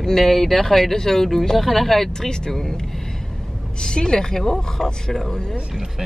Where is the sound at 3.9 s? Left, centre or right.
Centre.